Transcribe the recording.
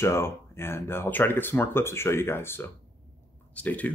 Show, and I'll try to get some more clips to show you guys, so stay tuned.